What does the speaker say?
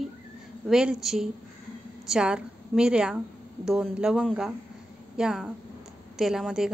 वेलची, 4 मिऱ्या, 2 लवंगा या तेलामध्ये.